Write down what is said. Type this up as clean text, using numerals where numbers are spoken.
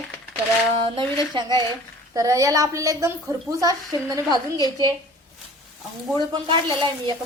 तर नवीनच शेंगा आहे. तर याला आपल्याला एकदम खरपूस शेंगदाणे भाजून घ्यायचे. गुळ पण काढलेला आहे मी एका.